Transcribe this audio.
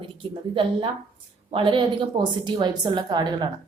ഇരിക്കുന്നത്. ഇതെല്ലാം വളരെയധികം പോസിറ്റീവ് വൈബ്സ് ഉള്ള കാർഡുകളാണ്.